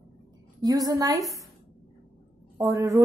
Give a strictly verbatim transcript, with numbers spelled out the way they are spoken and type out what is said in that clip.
Use a knife or a roller.